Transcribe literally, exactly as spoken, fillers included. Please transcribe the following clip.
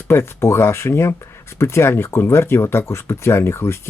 Спецпогашення спеціальних конвертів, а також спеціальних листів.